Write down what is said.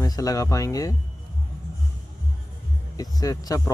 इसे लगा पाएंगे। इससे अच्छा।